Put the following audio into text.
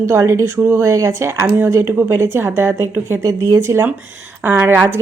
কিন্তু অলরেডি শুরু হয়ে গেছে। আমিও যেটুকু পেরেছি হাতে হাতে একটু খেতে দিয়েছিলাম। আর আজকে।